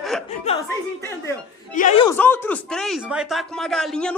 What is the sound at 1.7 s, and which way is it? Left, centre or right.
Speech, left.